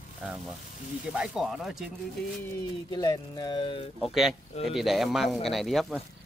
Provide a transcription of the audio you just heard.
À, vâng. Vì cái bãi cỏ nó ở trên cái nền. Ok anh, thế thì để em mang cái này đi ấp.